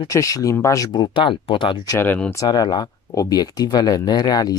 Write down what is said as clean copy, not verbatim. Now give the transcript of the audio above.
Și limbaj brutal, pot aduce renunțarea la obiectivele nerealizate.